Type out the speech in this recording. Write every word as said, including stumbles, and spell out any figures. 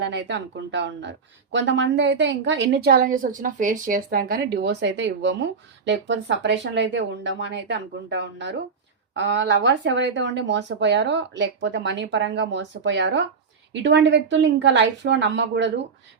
అయితే అనుకుంటా ఉన్నారు. కొంతమంది అయితే ఇంకా ఎన్ని ఛాలెంజెస్ వచ్చినా ఫేస్ చేస్తాం కానీ డివోర్స్ అయితే ఇవ్వము, లేకపోతే సపరేషన్లో అయితే ఉండము అని అయితే అనుకుంటా ఉన్నారు. లవర్స్ ఎవరైతే ఉండి మోసపోయారో, లేకపోతే మనీ పరంగా మోసపోయారో, ఇటువంటి వ్యక్తుల్ని ఇంకా లైఫ్లో నమ్మకూడదు.